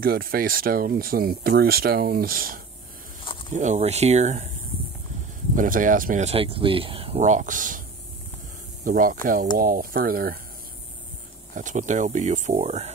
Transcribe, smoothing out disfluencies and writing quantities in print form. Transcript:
Good face stones and through stones over here. But if they ask me to take the rocks, the Rockcal wall further, that's what they'll be for.